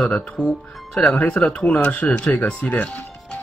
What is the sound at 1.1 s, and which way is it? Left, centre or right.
Speech, centre.